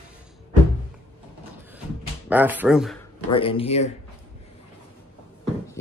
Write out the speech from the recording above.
Bathroom right in here.